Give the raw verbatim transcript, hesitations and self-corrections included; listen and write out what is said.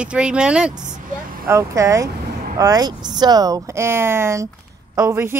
Three minutes? Yep. Okay. All right. So, and over here.